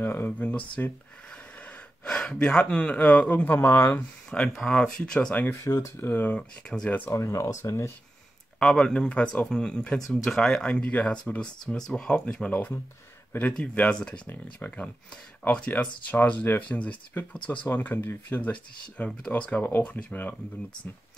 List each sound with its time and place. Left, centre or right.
0.0 s speech: left
2.0 s speech: centre
3.5 s speech: left
4.6 s speech: centre
5.6 s speech: left
5.9 s speech: left
6.3 s speech: centre
7.1 s speech: left
8.5 s speech: centre
9.9 s speech: centre
14.2 s speech: left